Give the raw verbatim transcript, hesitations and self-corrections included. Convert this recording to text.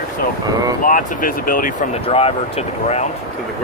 So Uh-huh. lots of visibility from the driver to the ground. To the